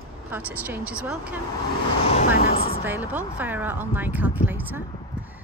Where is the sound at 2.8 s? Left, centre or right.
Centre.